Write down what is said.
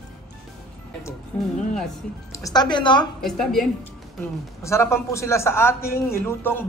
Así. Está bien, no? Está bien. Masarapan po sila sa ating nilutong.